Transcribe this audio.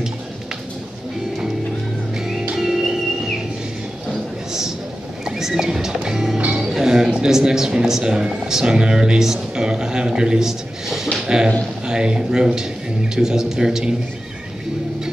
Yes, yes indeed. This next one is a song I released, or I haven't released. I wrote in 2013.